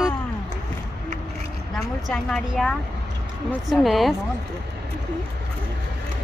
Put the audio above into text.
La mulți ani, Maria! Mulțumesc!